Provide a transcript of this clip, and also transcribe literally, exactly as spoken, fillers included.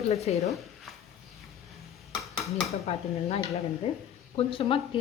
செய்கிறோம். இப்போ பார்த்தீங்கன்னா இதில் வந்து கொஞ்சமாக.